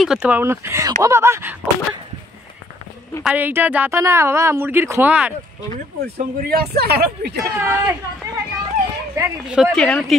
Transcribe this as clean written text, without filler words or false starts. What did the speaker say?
করতে পারবো না। ও বাবা, ও মা। আর এইটা যাতা না বাবা, মুরগির খোঁয়ার। সত্যি এখানে।